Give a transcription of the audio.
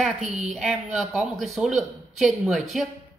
Thì em có một cái số lượng trên 10 chiếc.